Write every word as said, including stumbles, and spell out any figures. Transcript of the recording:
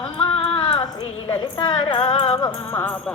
Shri Lalitha Ravamma.